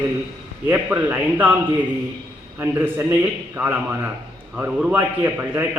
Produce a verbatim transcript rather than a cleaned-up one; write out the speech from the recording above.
April ஐந்தாம் தேதி அன்று சென்னையில் காலமானார். அவர் உருவாக்கிய பல்கலைக்கழக.